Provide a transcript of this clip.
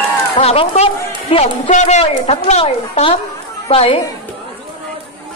Thả bóng tốt, điểm cho đội thắng lợi 8-7.